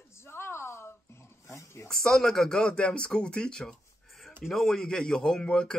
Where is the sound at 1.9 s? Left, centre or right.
Centre.